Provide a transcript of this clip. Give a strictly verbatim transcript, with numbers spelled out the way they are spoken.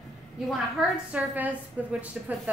You want a hard surface with which to put the